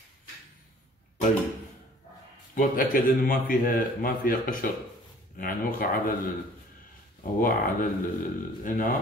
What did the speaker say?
طيب، واتاكد انه ما فيها قشر، يعني وقع على الإناء.